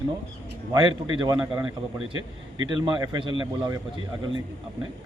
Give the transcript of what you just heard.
એનો વાયર તૂટી જવાના કારણે ખબર પડી છે. ડિટેલમાં એફએસએલને બોલાવ્યા પછી આગળની આપને.